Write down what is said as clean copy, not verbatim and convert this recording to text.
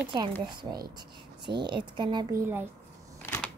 And this page. See, it's gonna be like.